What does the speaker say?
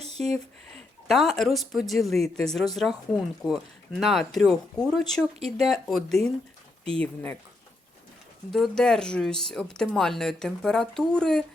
Та розподілити з розрахунку на трьох курочок іде один півник. Додержуюсь оптимальної температури.